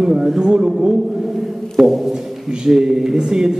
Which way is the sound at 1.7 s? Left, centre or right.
Centre.